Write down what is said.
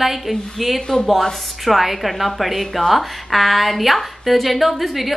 Like ये तो boss try करना पड़ेगा. And yeah, the agenda of this video